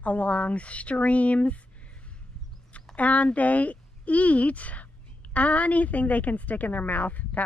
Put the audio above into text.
along streams, and they eat anything they can stick in their mouth.